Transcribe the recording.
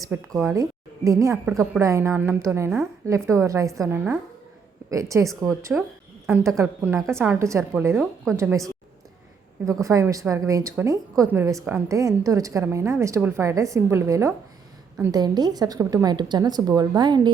పెట్టుకోవాలి. దీన్ని అప్పటికప్పుడు అయినా అన్నంతోనైనా లెఫ్ట్ ఓవర్ రైస్తోనైనా చేసుకోవచ్చు. అంతా కలుపుకున్నాక సాల్ట్ సరిపోలేదు, కొంచెం వేసుకో. ఇవి ఒక 5 మినిట్స్ వరకు వేయించుకొని కొత్తిమీర వేసుకో. అంతే, ఎంతో రుచికరమైన vegetable fried rice simple వేలో. అంతే అండి. Subscribe to my YouTube channel Subbu. Bye అండి.